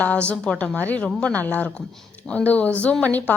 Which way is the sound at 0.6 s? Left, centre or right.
Left.